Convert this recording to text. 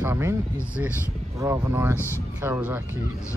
Come in is this rather nice Kawasaki.